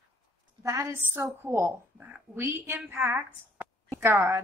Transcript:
That is so cool that we impact God.